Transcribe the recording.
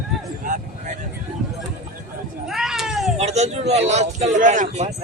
పడతా చూడు లాస్ట్ కల్లా.